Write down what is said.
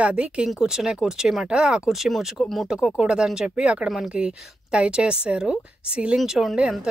అది కింగ్ కూర్చునే కుర్చీ మాట. ఆ కుర్చీ ముట్టుకోకూడదని చెప్పి అక్కడ మనకి టై చేస్తారు. సీలింగ్ చూడండి ఎంత.